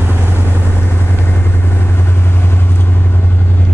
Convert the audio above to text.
(no speech)